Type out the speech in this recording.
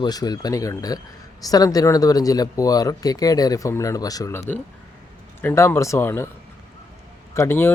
പശു വിൽപ്പനയ്ക്കുണ്ട്. സ്ഥലം തിരുവനന്തപുരം ജില്ല പൂവാർ KK diary ഫാമിലാണ് പശു ഉള്ളത്. രണ്ടാം പ്രസവമാണ്. കടിഞ്ഞൂൽ.